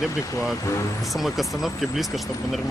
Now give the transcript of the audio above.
Поребрику, а к самой к остановке близко, чтобы нормально.